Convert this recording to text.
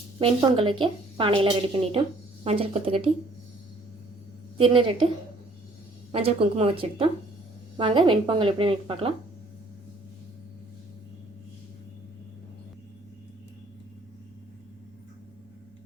வெண்பொங்கல் வைக்க பானையெல்லாம் ரெடி பண்ணிட்டோம். மஞ்சள் கொத்து கட்டி திருநீரிட்டு மஞ்சள் குங்குமம் வச்சுக்கிட்டோம். வாங்க வெண்பொங்கல் எப்படி வைக்க பார்க்கலாம்.